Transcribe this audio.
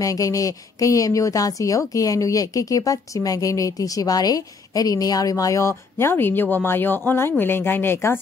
မံကိန်းနဲ့ ကရင်အမျိုးသားအစည်းအရုံး KNU ရဲ့ KK Park စီမံကိန်းတွေတည်ရှိပါတယ်။ အဲ့ဒီနေရာတွေမှာရော မြဝတီမြို့ပေါ်မှာရော အွန်လိုင်းငွေလိမ်ဂိုဏ်းနဲ့ကာ